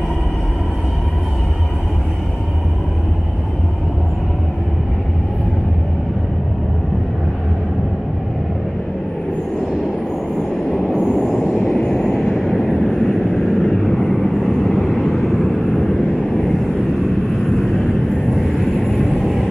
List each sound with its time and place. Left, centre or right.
11.1 s vehicle: centre